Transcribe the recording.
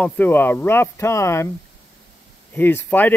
Through a rough time. He's fighting.